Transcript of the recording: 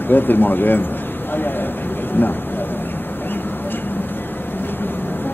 பேர் தெரியுமா உனக்கு? என்ன?